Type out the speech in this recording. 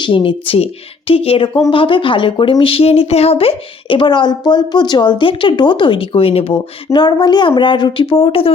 মিশিয়ে নিচ্ছি। ঠিক এরকমভাবে ভালো করে মিশিয়ে নিতে হবে। এবার অল্প অল্প জল দিয়ে একটা ডো তৈরি করে নেব। নর্মালি আমরা রুটি পরোটা।